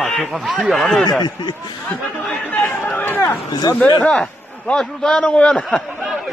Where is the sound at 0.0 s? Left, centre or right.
Centre.